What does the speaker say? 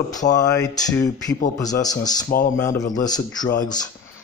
Apply to people possessing a small amount of illicit drugs.